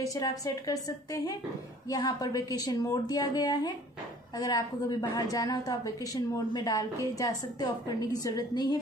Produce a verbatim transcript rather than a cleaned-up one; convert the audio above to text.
आप सेट कर सकते हैं। यहाँ पर वेकेशन मोड दिया गया है, अगर आपको कभी बाहर जाना हो तो आप वेकेशन मोड में डाल के जा सकते हो, ऑफ करने की ज़रूरत नहीं है।